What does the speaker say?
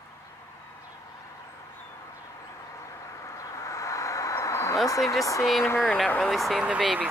Mostly just seeing her, not really seeing the babies.